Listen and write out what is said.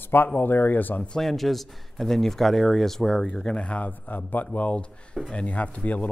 Spot weld areas on flanges, and then you've got areas where you're going to have a butt weld and you have to be a little